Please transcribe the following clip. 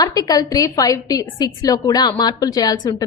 Article 356లో కూడా మార్పులు చేయాల్సి ఉంటుంది.